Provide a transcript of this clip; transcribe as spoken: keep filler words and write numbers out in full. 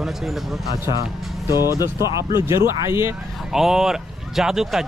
होना चाहिए लगभग। अच्छा, तो दोस्तों आप लोग जरूर आइए और जादू का।